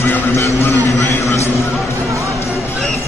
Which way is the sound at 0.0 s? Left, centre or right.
Left.